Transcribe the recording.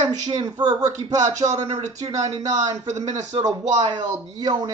Redemption for a rookie patch auto number to 299 for the Minnesota Wild, Jonas.